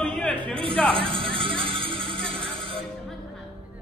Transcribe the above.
音乐停一下。